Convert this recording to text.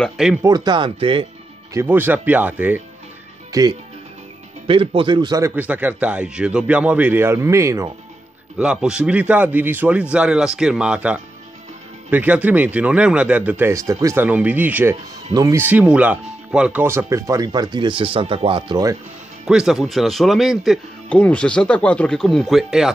È importante che voi sappiate che per poter usare questa cartage dobbiamo avere almeno la possibilità di visualizzare la schermata, perché altrimenti non è una dead test. Questa non vi dice, non vi simula qualcosa per far ripartire il 64, Questa funziona solamente con un 64 che comunque è